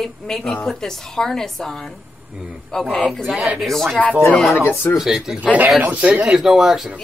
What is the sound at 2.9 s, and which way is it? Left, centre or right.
Speech, centre.